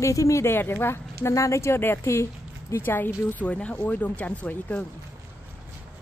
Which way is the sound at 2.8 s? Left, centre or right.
Left.